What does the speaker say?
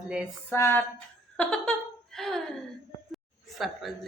वाजले 7. 7 वाजले.